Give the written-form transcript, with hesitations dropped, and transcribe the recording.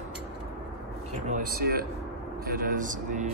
Can't really see it. It is the